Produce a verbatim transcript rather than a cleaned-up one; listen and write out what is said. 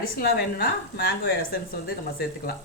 அடிஷ்னலாக வேணும்னா mango essence வந்து நம்ம சேர்த்துக்கலாம்.